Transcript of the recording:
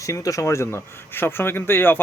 সীমিত সময়ের জন্য, সবসময় কিন্তু এই অফার।